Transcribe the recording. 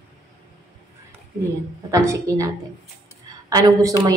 Yan, tatalsikin natin. Anong gusto mangyari?